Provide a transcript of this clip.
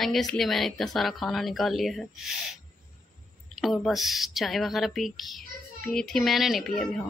आएंगे, इसलिए मैंने इतना सारा खाना निकाल लिया है। और बस चाय वगैरह पी थी, मैंने नहीं पी अभी। हाँ।